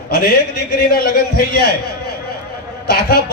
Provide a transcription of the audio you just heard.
અને એક દીકરીના લગ્ન થઈ જાય તો આખા.